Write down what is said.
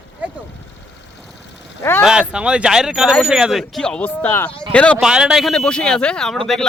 ব্যাস আমাদের জাহিরের কাঁধে বসে গেছে, কি অবস্থা। এ দেখো পায়রাটা এখানে বসে গেছে, আমরা দেখলাম।